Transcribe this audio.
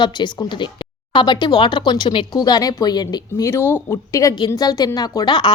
చేసుకుంటుంది. కాబట్టి వాటర్ కొంచెం ఎక్కువగానే పోయండి. మీరు ఉట్టిగా గింజలు తిన్నా కూడా.